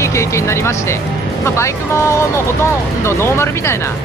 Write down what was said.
い経験になりまして、バイクももうほとんどノーマルみたいな。